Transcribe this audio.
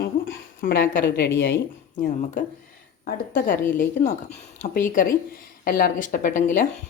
നമ്മുടെ ആ കറി റെഡിയായി. ഇനി നമുക്ക് അടുത്ത കറിയിലേക്ക് നോക്കാം. അപ്പോൾ ഈ കറി എല്ലാവർക്കും ഇഷ്ടപ്പെട്ടെങ്കിൽ